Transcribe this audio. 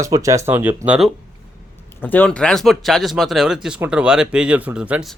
Transport చేస్తామని చెప్తున్నారు. అంతేకాకుండా ట్రాన్స్పోర్ట్ ఛార్జెస్ మాత్రం ఎవరైతే తీసుకుంటారో వారే పే చేయాల్సి ఉంటుంది ఫ్రెండ్స్.